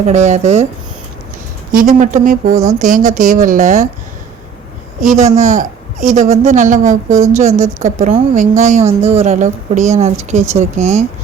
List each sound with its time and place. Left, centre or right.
0.0 s a woman's voice: right
1.7 s speech: right
4.9 s a woman's voice: right